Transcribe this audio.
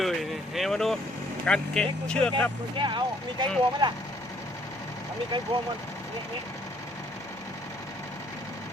นี่มาดูการแกะเชือกครับ แกะเอา มีไก่บัวไหมล่ะ มันมีไก่บัวมันนี่นี่